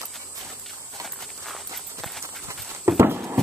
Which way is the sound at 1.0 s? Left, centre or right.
Centre.